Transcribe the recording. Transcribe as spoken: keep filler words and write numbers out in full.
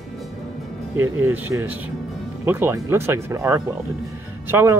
It is just, look like, looks like it's been arc welded. So I went on.